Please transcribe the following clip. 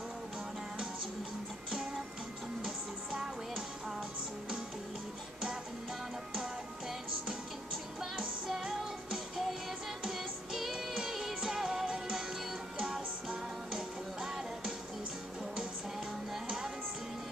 Worn out jeans. I can't help thinking this is how it ought to be. Laughing on a park bench, thinking to myself, hey, isn't this easy? And you've got a smile that could light up this whole town. I haven't seen it.